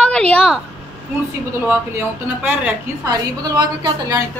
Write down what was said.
के लिया। कौन सी बदलवा के ले आऊं? तन्ने पहर रखी सारी, बदलवा के क्यां तै ल्याणी?